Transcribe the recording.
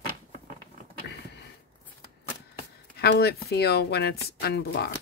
How will it feel when it's unblocked?